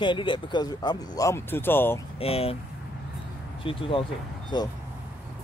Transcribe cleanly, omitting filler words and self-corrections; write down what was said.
Can't do that because I'm too tall and she's too tall too. So.